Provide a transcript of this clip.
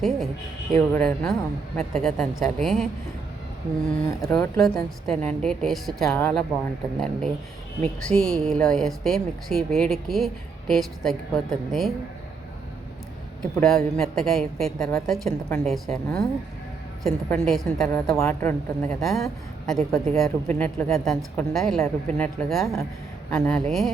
ఇవి కూడాను మెత్తగా దంచాలి. రోట్లో దంచితేనండి టేస్ట్ చాలా బాగుంటుందండి. మిక్సీలో వేస్తే మిక్సీ వేడికి టేస్ట్ తగ్గిపోతుంది. ఇప్పుడు అవి మెత్తగా అయిపోయిన తర్వాత చింతపండు వేసాను. చింతపండు వేసిన తర్వాత వాటర్ ఉంటుంది కదా, అది కొద్దిగా రుబ్బినట్లుగా దంచకుండా ఇలా రుబ్బినట్లుగా అనాలి.